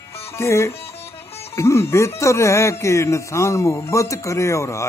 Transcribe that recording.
کہ بہتر ہے کہ انسان محبت کرے اور۔